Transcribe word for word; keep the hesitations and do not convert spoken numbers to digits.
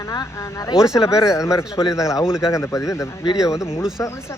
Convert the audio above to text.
ஒரு சில பேர் அந்த மாதிரி சொல்லியிருந்தாங்களா, அவங்களுக்காக அந்த பதிவு. இந்த வீடியோ வந்து முழுசாக.